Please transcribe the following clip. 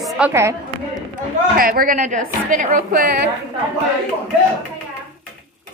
Okay. Okay, we're gonna just spin it real quick.